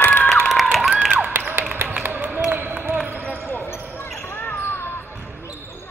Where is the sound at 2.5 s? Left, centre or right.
Right.